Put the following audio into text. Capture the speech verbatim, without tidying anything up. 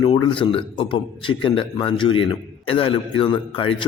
Noodles ഉണ്ട്, ഒപ്പം ചിക്കന്റെ മഞ്ചൂരിയനും. ഏതായാലും ഇതൊന്ന് കഴിച്ചു.